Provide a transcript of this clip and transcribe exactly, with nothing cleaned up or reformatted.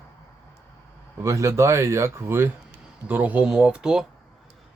Виглядає як в дорогому авто.